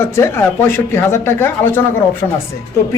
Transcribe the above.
হচ্ছে 65,000 টাকা, আলোচনা করার অপশন আছে। তো।